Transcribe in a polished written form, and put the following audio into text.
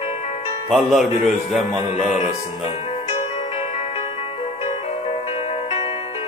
Parlar bir özlem anılar arasından.